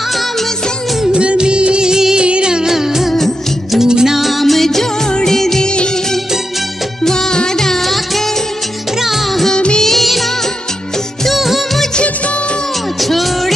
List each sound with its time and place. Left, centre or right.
1.1 s music: right
1.9 s music: right
2.7 s music: centre
4.2 s music: centre
5.2 s music of bollywood: centre
7.0 s music: centre
9.9 s music of bollywood: centre
11.3 s music: centre
13.0 s music: centre